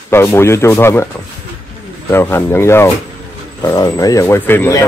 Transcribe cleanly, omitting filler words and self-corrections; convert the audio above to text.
Rồi mùi dưa chua thơm á. Rồi hành nhận vô. Trời ơi, nãy giờ quay phim rồi.